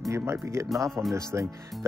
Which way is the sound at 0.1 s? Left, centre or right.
Right.